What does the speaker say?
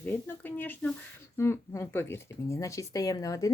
Видно, звісно. Ну, повірте мені, значить, стаємо на одиничку.